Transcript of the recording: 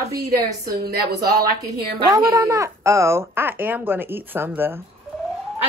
I'll be there soon. That was all I could hear in my head. Why would I not? Oh, I am going to eat some though. I